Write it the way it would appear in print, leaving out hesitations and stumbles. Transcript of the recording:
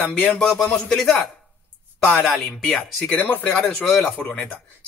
También lo podemos utilizar para limpiar, si queremos fregar el suelo de la furgoneta.